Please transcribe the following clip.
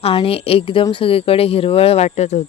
आणि एकदम सगळीकडे हिरवळ वाटत होती.